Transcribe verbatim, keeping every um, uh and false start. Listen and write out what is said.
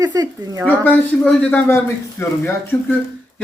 Ettin ya. Yok, ben şimdi önceden vermek istiyorum ya. Çünkü.